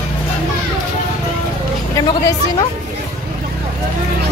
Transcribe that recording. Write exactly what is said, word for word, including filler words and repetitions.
এটা আমরা কোথায় এসেছি না?